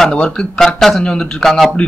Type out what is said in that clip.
அந்த ஒர்க்கு கரெக்டா செஞ்சு வந்துட்டு இருக்காங்க. அப்படி.